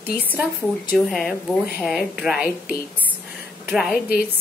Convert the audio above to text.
तीसरा फूड जो है वो है dry dates. Dry dates.